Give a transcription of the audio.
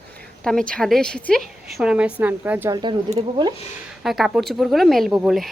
তো আমি ছাদে এসেছি সোনামায়ের স্নান করার জলটা রোদে দেবো বলে, আর কাপড় চোপড়গুলো মেলবো বলে।